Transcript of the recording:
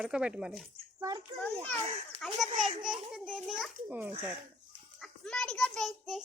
పడుకోబెట్టు మరి. సరే.